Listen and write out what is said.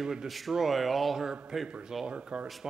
Would destroy all her papers, all her correspondence.